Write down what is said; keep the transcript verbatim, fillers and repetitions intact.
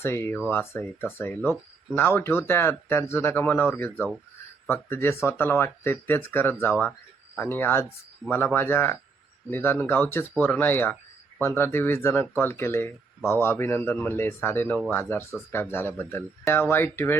असं आहे हो, असं आहे, तसं आहे. लोक नाव ठेवत्या, त्यांचं नका मनावर घेत जाऊ. फक्त जे स्वतःला वाटते तेच करत जावा. आणि आज मला माझ्या निदान गावचेच पोरं नाही या पंधरा ते वीस जण कॉल केले, भाऊ अभिनंदन म्हणले साडेनऊ हजार सबस्क्राईब झाल्याबद्दल. त्या वाईट वेळ.